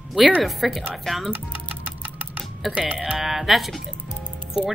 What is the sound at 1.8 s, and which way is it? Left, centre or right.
Clock, right.